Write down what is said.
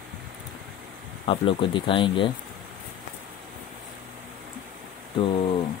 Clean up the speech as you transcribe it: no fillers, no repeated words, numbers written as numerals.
आप लोग को दिखाएंगे। तो।